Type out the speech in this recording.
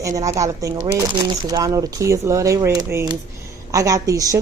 And then I got a thing of red beans because y'all know the kids love their red beans. I got these sugar.